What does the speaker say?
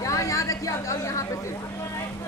यहाँ यहाँ देखिए, अब यहाँ पे से।